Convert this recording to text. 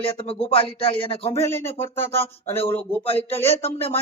તમે ગોપાલ ઇટાલિયાને ખંભે લઈને ફરતા હતા અને ઓલો ગોપાલ ઇટાલિયા તમને.